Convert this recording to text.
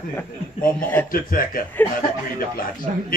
Om me op te trekken naar de tweede plaats.